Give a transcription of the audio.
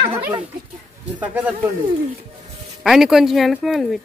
అని కొంచెం వెనకమాల పెట్టు.